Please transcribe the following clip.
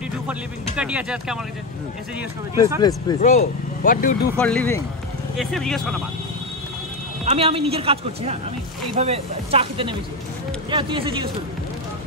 Do for living? Ducati আছে আজকে আমার কাছে, এসে জিজ্ঞেস করবে। Please, please, please. Bro, what do you do for living? এসে জিজ্ঞেস কর না বাদ। আমি নিজের কাজ করছি, হ্যাঁ, আমি এইভাবে চা খেতে নেমেছি। হ্যাঁ, তুই এসে জিজ্ঞেস করবি।